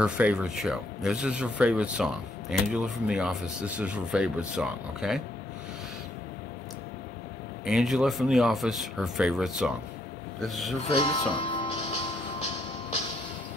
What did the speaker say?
Her favorite show. This is her favorite song. Angela from The Office, this is her favorite song, okay? Angela from The Office, her favorite song. This is her favorite song.